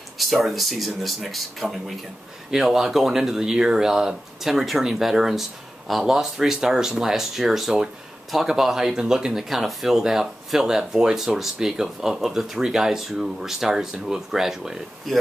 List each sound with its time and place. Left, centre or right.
0.2 s speech: centre